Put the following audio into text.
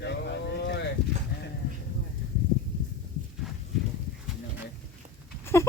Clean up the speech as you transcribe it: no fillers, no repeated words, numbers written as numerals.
โดย พี่น้องเอ้ย